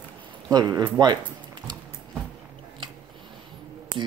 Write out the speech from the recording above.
Look, it's white.